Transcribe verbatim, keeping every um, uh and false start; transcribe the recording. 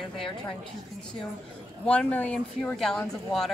They are trying to consume one million fewer gallons of water.